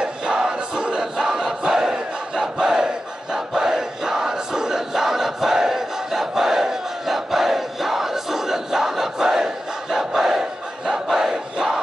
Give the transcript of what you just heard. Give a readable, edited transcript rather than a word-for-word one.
Ya Rasul Allah, labbaik, labbaik, labbaik, Ya Rasul Allah, labbaik, labbaik, labbaik, Ya Rasul Allah, labbaik, labbaik, labbaik, Ya.